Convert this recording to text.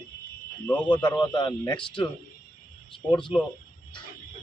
Logo తర్వాత next స్పోర్ట్స్లో.